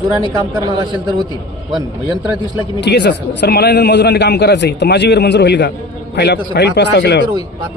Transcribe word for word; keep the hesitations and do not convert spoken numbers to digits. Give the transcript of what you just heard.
मजुराने काम करणार असेल तर होतील, पण यंत्र दिसलं की मी ठीक आहे सर. सर, मला जर मजुरांनी काम करायचं आहे तर माझी विहीर मंजूर होईल का? फाईल फाईल तसं पात्र असेल प्रस्ताव केल्यावर? तर होईल. पात्र.